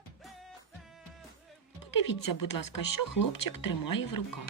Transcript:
Подивіться, будь ласка, що хлопчик тримає в руках.